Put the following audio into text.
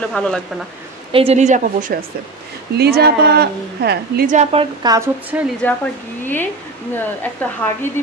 ভালো লাগবে না। এই যে লিজা আপা বসে আছে। লিজা আপা, হ্যাঁ, লিজা আপার কাজ হচ্ছে লিজা আপা গিয়ে একটা হাগি।